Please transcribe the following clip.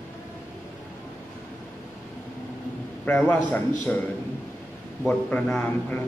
แปลว่าสรรเสริญ บทประณามพระ